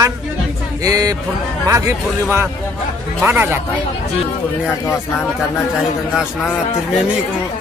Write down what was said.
ये माघी पूर्णिमा माना जाता है। जी, पूर्णिया को स्नान करना चाहिए, गंगा स्नान त्रिवेणी को।